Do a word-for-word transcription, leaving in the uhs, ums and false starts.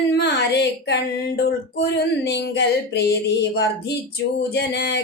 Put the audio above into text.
മാരെ കണ്ടുൾക്കുരുന്നിങ്കൽ പ്രീതി വർദ്ധിച്ചു. ജന.